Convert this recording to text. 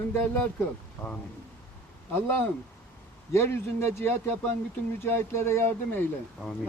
Önderler kıl. Amin. Allah'ım yeryüzünde cihat yapan bütün mücahitlere yardım eyle. Amin.